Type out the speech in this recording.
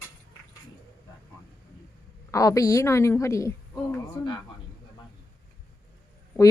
เอาออกไปอีกหน่อยหนึ่งพอดี โอ้ ดากฮอดนี่มันก็มาอีก